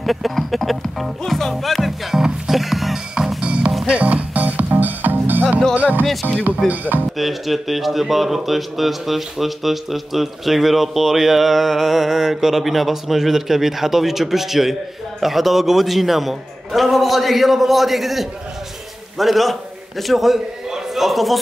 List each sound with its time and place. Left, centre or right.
0.0 s music: centre
3.3 s music: right
6.7 s speech: right
7.2 s a man's voice: centre